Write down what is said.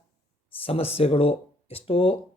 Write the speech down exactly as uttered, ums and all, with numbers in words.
ಸಮಸ್ಯೆಗಳು ಎಷ್ಟೋ.